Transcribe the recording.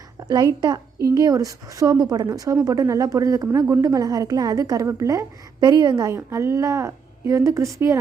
லைட்டாக இங்கே ஒரு சோம்பு போடணும். சோம்பு போட்டு நல்லா பொரிஞ்சதுக்கப்புறம் குண்டு மிளகா இருக்குல்ல, அது, கருவேப்பிலை, பெரிய வெங்காயம் நல்லா இது வந்து கிறிஸ்பியாக.